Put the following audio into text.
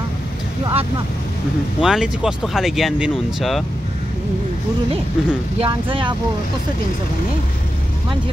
यो आत्मा। उहाँले चाहिँ कस्तो खाले ज्ञान दिनुहुन्छ? गुरुले ज्ञान चाहिँ अब कस्तो दिन्छ भने मान्छे।